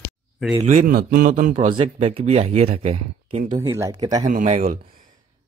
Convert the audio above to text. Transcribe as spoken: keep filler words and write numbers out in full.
ৰেলৱেত নতুন নতুন প্ৰজেক্ট কিবা কিবি আহিয়ে থাকে, কিন্তু সেই লাইটকেইটাহে নুমাই গ'ল।